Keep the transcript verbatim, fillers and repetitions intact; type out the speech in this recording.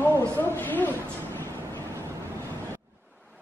Oh, so cute.